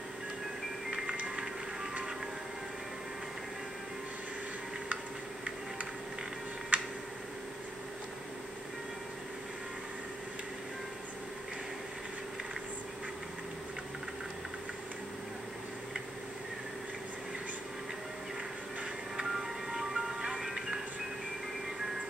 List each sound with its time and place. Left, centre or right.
0.8 s music: centre
6.7 s tick-tock: right
19.2 s music: centre